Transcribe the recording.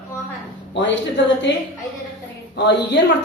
ಮೋಹನ್. ಎಷ್ಟನೇ ತರಗತಿ? ಐದನೇ ತರಗತಿ. ಈಗ ಏನ್ ಮಾಡ್ತಾ?